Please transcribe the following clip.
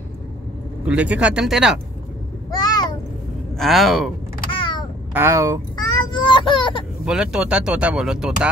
लेके खत्म तेरा। आओ आओ, बोलो तोता तोता, बोलो तोता।